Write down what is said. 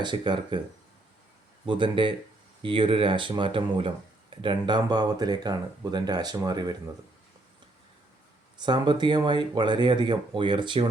രാശിക്കാർക്ക് ബുധന്റെ ഈയൊരു രാശിമാറ്റം മൂലം രണ്ടാം ഭാവത്തിലേക്കാണ് ബുധൻ രാശി മാറി വരുന്നത്. സാമ്പത്തികമായി വളരെയധികം ഉയർച്ച.